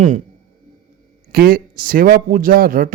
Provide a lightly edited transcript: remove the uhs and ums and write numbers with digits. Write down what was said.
કે સેવા પૂજા રટ.